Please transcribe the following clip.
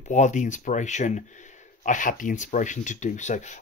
While the inspiration, I had the inspiration to do so.